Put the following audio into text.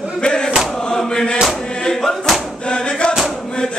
मेरे सामने। 70 कदम।